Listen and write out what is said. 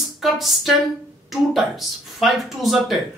Cuts 10 two times. 5 twos are 10.